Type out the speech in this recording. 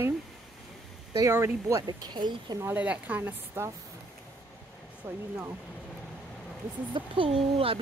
They already bought the cake and all of that kind of stuff. So, you know, this is the pool. I